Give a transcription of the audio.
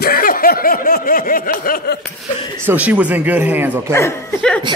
So she was in good hands, okay?